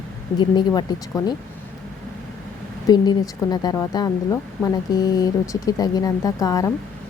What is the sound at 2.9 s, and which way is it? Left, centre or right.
A woman's voice, centre.